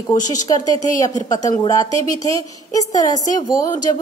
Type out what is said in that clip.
कोशिश करते थे या फिर पतंग उड़ाते भी थे। इस तरह से वो जब